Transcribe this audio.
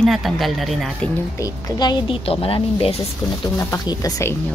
Tinatanggal na rin natin yung tape. Kagaya dito, maraming beses ko na itong napakita sa inyo.